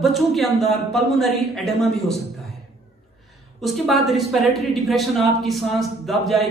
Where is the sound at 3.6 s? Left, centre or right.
Centre.